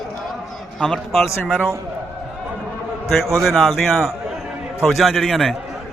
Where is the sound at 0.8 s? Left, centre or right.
Centre.